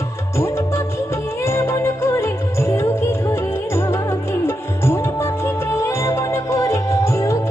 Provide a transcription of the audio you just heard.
মন পাখিকে এমন করে কেউ কি ধরে রাখে? মন পাখিকে এমন করে কেউ।